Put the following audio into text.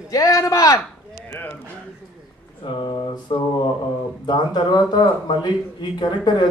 జై హనుమాన్. సో దాని తర్వాత మళ్ళీ ఈ క్యారెక్టర్.